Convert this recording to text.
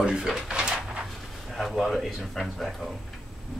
How'd you feel? I have a lot of Asian friends back home.